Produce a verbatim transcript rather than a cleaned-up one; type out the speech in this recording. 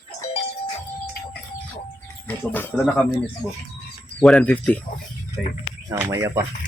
Boto, boss. Pila na ka minutes, boss? one hundred fifty. Okay. Ah, maya pa.